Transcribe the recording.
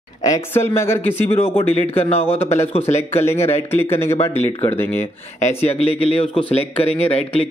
Excel में अगर किसी भी रो को डिलीट करना होगा तो पहले उसको सिलेक्ट कर लेंगे, राइट क्लिक करने के बाद डिलीट कर देंगे। ऐसे अगले के लिए उसको सिलेक्ट करेंगे, राइट क्लिक।